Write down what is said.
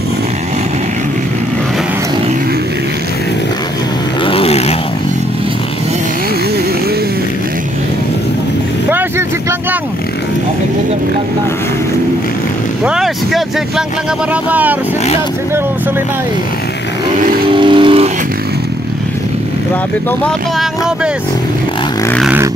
First yun si Klang Klang. Okay, Klang Klang. First good si Klang Klang Abarabar. Second si Nero Solinay. Grabe tomoto ang Nobis.